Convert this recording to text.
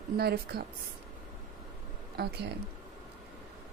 Knight of Cups. Okay.